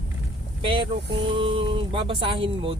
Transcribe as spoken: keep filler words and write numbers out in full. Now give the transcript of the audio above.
Pero kung babasahin mo,